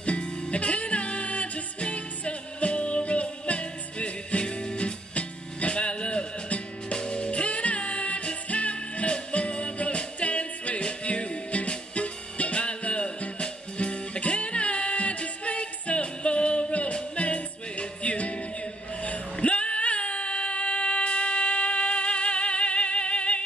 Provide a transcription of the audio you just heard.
Can I just make some more romance with you, my love? Can I just have no more dance with you, my love? Can I just make some more romance with you? My